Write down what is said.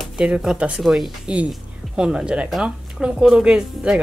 てる方、すごいいい本なんじゃないかな。これも行動経済学。